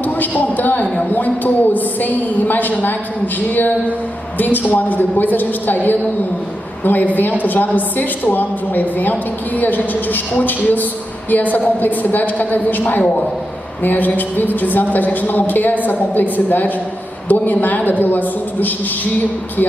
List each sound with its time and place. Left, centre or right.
0.0 s a man's voice: left
6.8 s a woman's voice: left